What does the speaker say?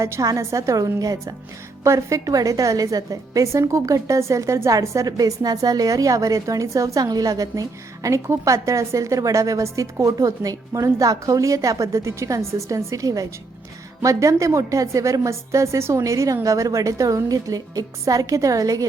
छान असा तळून घ्यायचा. परफेक्ट वडे तळले जात आहे. बेसन खूप घट्ट असेल तर जाडसर बेसनाचा लेअर यावर येतो आणि चव चांगली लागत नाही आणि खूप पातळ असेल तर वडा व्यवस्थित कोट होत नाही, म्हणून दाखवली आहे त्या पद्धतीची कन्सिस्टन्सी ठेवायची. मध्यम ते मोठ्या आचेवर मस्त असे सोनेरी रंगावर वडे तळून घेतले. एकसारखे तळले गेले.